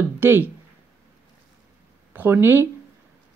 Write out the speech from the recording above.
D. Prenez.